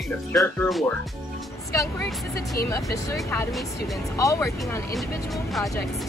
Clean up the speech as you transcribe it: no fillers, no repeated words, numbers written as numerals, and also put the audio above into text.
This character award. Skunkworks is a team of Fischler Academy students all working on individual projects.